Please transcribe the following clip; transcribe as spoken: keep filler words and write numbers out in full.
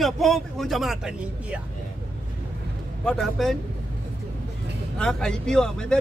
Pombe, huyu jamaa ataniibia. What happened? Akaibiwa.